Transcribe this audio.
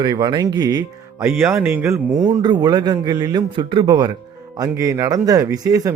வணங்கி, ஐயா, நீங்கள் 3 உலகங்களிலும் சுற்றுபவர். அங்கே நடந்த விசேஷம்.